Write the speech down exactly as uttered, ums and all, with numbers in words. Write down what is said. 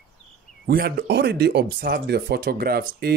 We had already observed the photographs A.